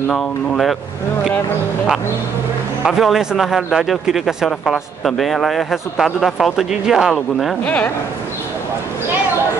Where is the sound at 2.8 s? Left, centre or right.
Centre.